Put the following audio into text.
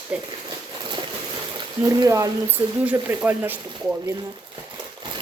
Ну реально, це дуже прикольна штуковина.